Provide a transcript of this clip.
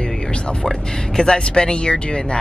Your self-worth. Because I've spent a year doing that.